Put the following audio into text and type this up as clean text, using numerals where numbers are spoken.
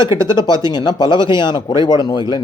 கிட்டத்தட்ட பார்த்தீங்கன்னா பல வகையான குறைபாடு நோய்களை.